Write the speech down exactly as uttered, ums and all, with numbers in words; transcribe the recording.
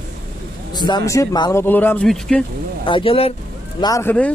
Sizdanmi shep? Ma'lumot olaveramiz YouTube'ga. Akalar, narxini.